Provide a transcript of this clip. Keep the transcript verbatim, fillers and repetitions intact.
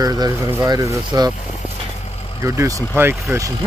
That have invited us up to go do some pike fishing.